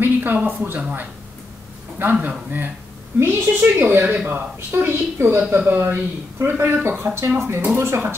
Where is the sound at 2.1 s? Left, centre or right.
Right.